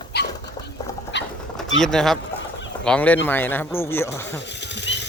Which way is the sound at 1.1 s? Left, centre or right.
Left.